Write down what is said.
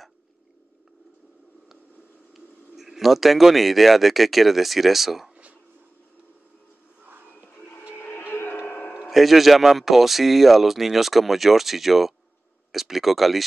No tengo ni idea de qué quiere decir eso. Ellos llaman Posse a los niños como George y yo, explicó Kalisha.